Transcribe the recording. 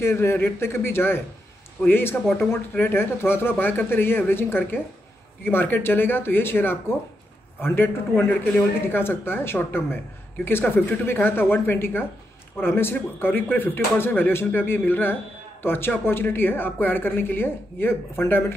के रेट तक भी जाए और यही इसका bottom out rate है, तो थोड़ा थोड़ा बाय करते रहिए एवरेजिंग करके, क्योंकि मार्केट चलेगा तो ये शेयर आपको 100 टू 200 के लेवल भी दिखा सकता है शॉर्ट टर्म में, क्योंकि इसका 52 भी खाया था 120 का और हमें सिर्फ करीब करीब 50% वैल्यूएशन पे अभी ये मिल रहा है, तो अच्छा अपॉर्चुनिटी है आपको ऐड करने के लिए। ये फंडामेंटल।